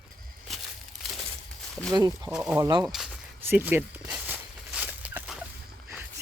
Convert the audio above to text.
เบิ่ง ผอ. ลาวสิดเบ็ด